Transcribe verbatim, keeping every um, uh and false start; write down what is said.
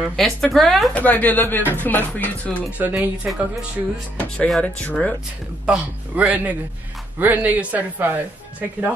Instagram. It might be a little bit too much for YouTube. So then you take off your shoes. Show you how to drip. Boom. Real nigga. Real nigga certified. Take it off.